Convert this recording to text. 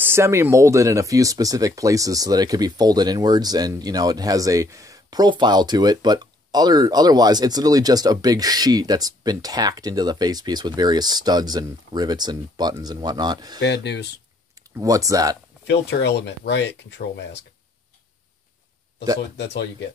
Semi-molded in a few specific places so that it could be folded inwards, and, you know, it has a profile to it, but otherwise, it's literally just a big sheet that's been tacked into the facepiece with various studs and rivets and buttons and whatnot. Bad news. What's that? Filter element, riot control mask. That's all you get.